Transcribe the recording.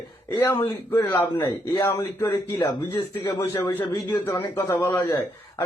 এই আওয়ামী লীগ করে লাভ নাই। এই আওয়ামী লীগ করে কি লাভ? বিদেশ থেকে বসে বসে ভিডিওতে অনেক কথা বলা যায়। আর।